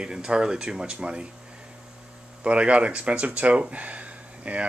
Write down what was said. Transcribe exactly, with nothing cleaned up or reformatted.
Entirely too much money. But I got an expensive tote, and